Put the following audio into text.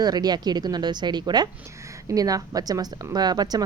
റെഡിയാക്കി എടുക്കുന്നുണ്ട് ഒരു സൈഡിൽ കൂടെ. ഇനി എന്നാ പച്ച.